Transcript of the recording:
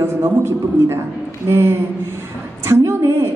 너무 기쁩니다. 네. 작년에